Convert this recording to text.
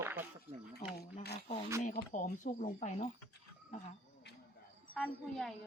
โอ้นะคะก็แม่ก็ผอมซุกลงไปเนาะ นะคะ ท่านผู้ใหญ่